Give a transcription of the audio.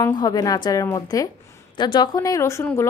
হবে না আচারের মধ্যে। তো যখন এই রসুনগুলো